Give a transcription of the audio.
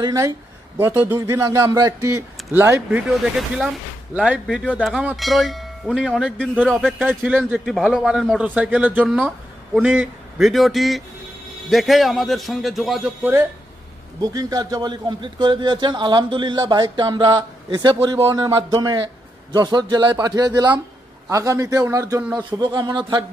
নাই। গত 2 দিন আগে আমরা একটি লাইভ ভিডিও দেখেছিলাম। লাইভ ভিডিও দেখা মাত্রই উনি অনেক দিন ধরে অপেক্ষায় ছিলেন যে একটি ভালো মানের মোটরসাইকেলের জন্য। উনি ভিডিওটি দেখেই আমাদের সঙ্গে যোগাযোগ করে বুকিং কার্যাবলী কমপ্লিট করে দিয়েছেন। আলহামদুলিল্লাহ, বাইকটা আমরা এসে পরিবহনের মাধ্যমে যশোর জেলায় পাঠিয়ে দিলাম। আগামীতে ওনার জন্য শুভকামনা থাকবে।